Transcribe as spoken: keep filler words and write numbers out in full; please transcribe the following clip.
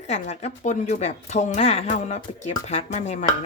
กันล่ะก็ปนอยู่แบบทงหน้าเฮาเนาะไปเก็บผักมาใหม่ๆ